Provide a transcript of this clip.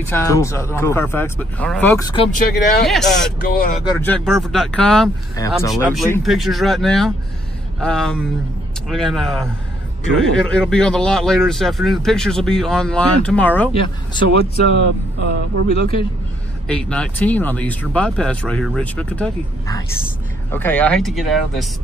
Times on the Carfax, but folks, come check it out. Yes. Go to jackburford.com. Absolutely. I'm shooting pictures right now. And you know, it'll be on the lot later this afternoon. The pictures will be online tomorrow. Yeah. So what's where are we located? 819 on the Eastern Bypass right here in Richmond, Kentucky. Nice. Okay, I hate to get out of this.